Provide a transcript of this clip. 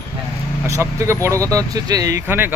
হ্যাঁ। আর সব থেকে বড় কথা হচ্ছে যে এইখানে।